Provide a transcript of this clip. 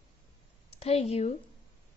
થઈ ગયું.